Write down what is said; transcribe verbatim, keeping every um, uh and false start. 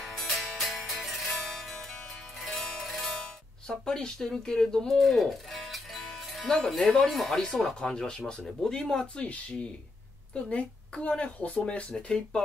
さっぱりしてるけれども、なんか粘りもありそうな感じはしますね。ボディも厚いし、ネックはね、細めですね。テーパー。